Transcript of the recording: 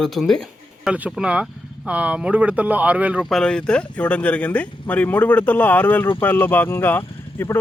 జరుగుతుంది. చొప్పున మూడు విడతల్లో 6,000 రూపాయలు అయితే ఇవ్వడం జరిగింది. మరి మూడు విడతల్లో 6,000 రూపాయల్లో భాగంగా ఇప్పటి